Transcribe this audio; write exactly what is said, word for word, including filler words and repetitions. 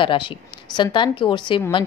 राशि, संतान की ओर से मन।